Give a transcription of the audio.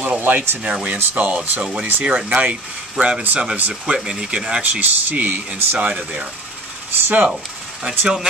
Little lights in there we installed, so when he's here at night grabbing some of his equipment, he can actually see inside of there. So until